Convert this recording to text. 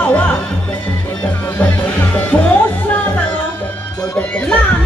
啊，佛沙的辣。